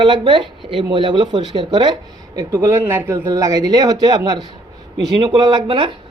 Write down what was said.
লাগবে। এই ময়লাগুলো পরিষ্কার করে একটু করে নারকেল তেল লাগাই দিলে হচ্ছে আপনার মেশিনও খোলা লাগবে না।